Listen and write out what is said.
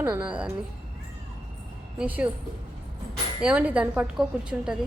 నాన్న దాన్ని నిషు ఏమండి దాన్ని పట్టుకో, కూర్చుంటుంది.